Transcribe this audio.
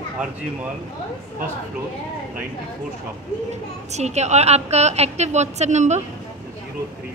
RG Mall, first floor, 94 shop. ठीक है, और आपका active WhatsApp number? 03।